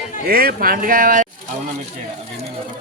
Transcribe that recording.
ఏ పండుగ. అవునా, మిర్చి.